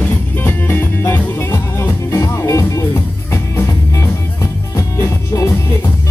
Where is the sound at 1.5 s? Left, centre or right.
Left.